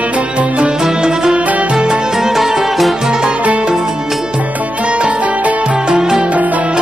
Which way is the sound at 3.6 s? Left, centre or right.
Centre.